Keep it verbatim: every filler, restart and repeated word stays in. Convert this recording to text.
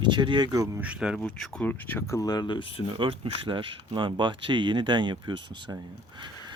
İçeriye gömmüşler, bu çukur çakıllarla üstünü örtmüşler. Lan bahçeyi yeniden yapıyorsun sen ya.